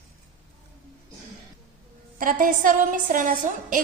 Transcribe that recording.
तर आता हे सर्व मिश्रण असून एक